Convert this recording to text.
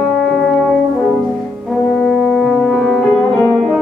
(no speech)